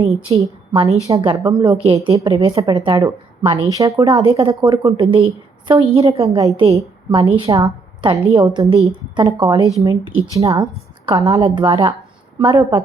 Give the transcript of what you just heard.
ఇచ్చి మనీషా గర్భంలోకి అయితే ప్రవేశపెడతాడు. మనీషా కూడా అదే కదా కోరుకుంటుంది. సో ఈ రకంగా అయితే మనీషా తల్లి అవుతుంది తన కాలేజ్మెంట్ ఇచ్చిన కణాల ద్వారా. మరోపక్క.